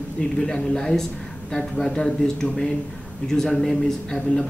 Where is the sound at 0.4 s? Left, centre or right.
Centre.